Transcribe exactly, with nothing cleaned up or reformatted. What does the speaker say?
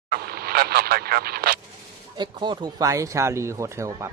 ท่านต่อไปครับ Echo Two Five Charlie Hotel.